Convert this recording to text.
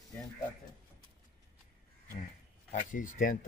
Strength আছে, খাসি strength.